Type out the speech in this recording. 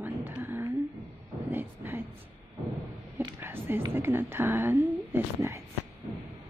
One time, this night. You press it second time, this night.